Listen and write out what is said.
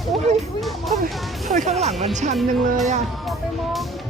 โอ้ยทำไมข้างหลังมันชันจังเลยอ่ะ ไปมอง